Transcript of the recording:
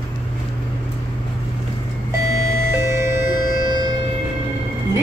(no speech)